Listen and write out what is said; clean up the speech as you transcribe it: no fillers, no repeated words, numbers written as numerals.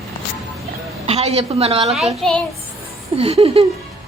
Hi చెప్పు మన వాళ్ళకు. ఫ్రెండ్స్.